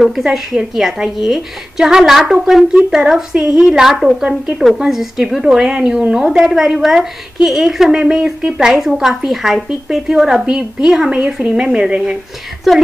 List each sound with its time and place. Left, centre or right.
0.0 s a woman's voice: centre